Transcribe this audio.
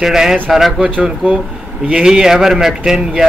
हैं, सारा कुछ उनको यही एवरमेक्टिन या।